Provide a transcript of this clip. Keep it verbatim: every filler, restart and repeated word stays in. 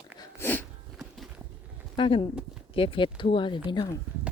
พากันเก็บเห็ดทั่วสิพี่น้อง